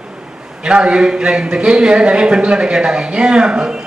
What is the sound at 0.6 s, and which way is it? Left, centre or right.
Speech, centre.